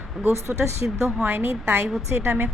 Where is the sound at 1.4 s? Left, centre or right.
Right.